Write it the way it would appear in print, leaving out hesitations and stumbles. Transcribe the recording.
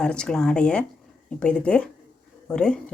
அரைச்சிக்கலாம் அடையை. இப்போ இதுக்கு ஒரு